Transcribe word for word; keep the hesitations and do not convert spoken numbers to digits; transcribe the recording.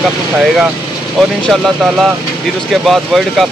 Cup उठाएगा और इंशाअल्लाह ताला फिर उसके बाद वर्ल्ड कप।